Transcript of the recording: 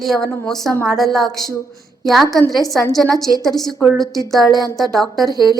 ಅವನು ಮೋಸ ಮಾಡಲ್ಲ ಅಕ್ಷು. ಯಾಕಂದ್ರೆ ಸಂಜನಾ ಚೇತರಿಸಿಕೊಳ್ಳುತ್ತಿದ್ದಾಳೆ ಅಂತ ಡಾಕ್ಟರ್.